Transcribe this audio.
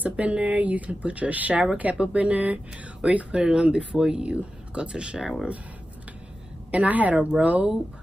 Up in there. You can put your shower cap up in there, or you can put it on before you go to the shower. And I had a robe.